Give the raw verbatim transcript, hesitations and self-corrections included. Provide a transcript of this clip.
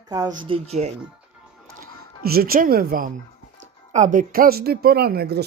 Każdy dzień. Życzymy Wam, aby każdy poranek.